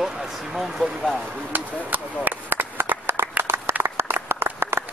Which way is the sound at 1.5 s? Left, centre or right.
Right.